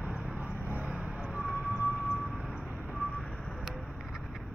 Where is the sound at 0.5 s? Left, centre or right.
Left.